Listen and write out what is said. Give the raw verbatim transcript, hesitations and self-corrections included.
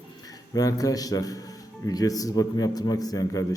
Ve arkadaşlar, ücretsiz bakım yaptırmak isteyen kardeşler.